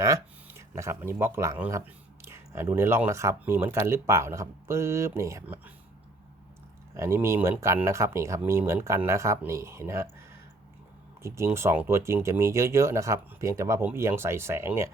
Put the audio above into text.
นะครับ อันนี้บล็อกหลังครับ ดูในร่องนะครับ มีเหมือนกันหรือเปล่านะครับปึ๊บนี่ครับ อันนี้มีเหมือนกันนะครับนี่ครับมีเหมือนกันนะครับนี่เห็นนะฮะ จริงๆส่องตัวจริงจะมีเยอะๆนะครับ เพียงแต่ว่าผมเอียงใส่แสงเนี่ย